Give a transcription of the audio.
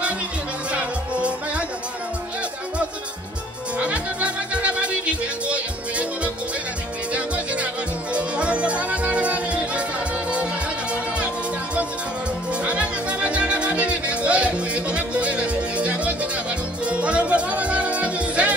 Babiri ne Ssalongo Mayanja mwana wange jangu ozina. Abaffe twabazaala babiri n'engo yaffe oba kubeerabidde jangu ozina abalongo. Balongo twabazaala babiri ne Ssalongo Mayanja mwana wange jangu ozina abalongo. Abaffe twabazaala babiri n'engo yaffe oba kubeerabidde jangu ozina abalongo. Balongo twabazaala babiri.